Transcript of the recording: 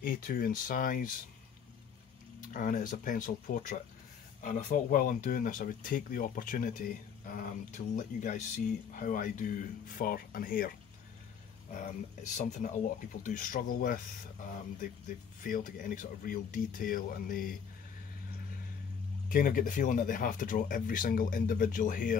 A2 in size, and it is a pencil portrait. And I thought while I'm doing this I would take the opportunity to let you guys see how I do fur and hair. It's something that a lot of people do struggle with. They fail to get any sort of real detail, and they kind of get the feeling that they have to draw every single individual hair.